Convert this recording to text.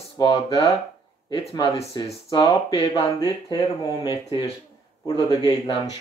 İstifadə etməlisiniz. Cavab B bəndi termometr. Burada da qeydlənmiş.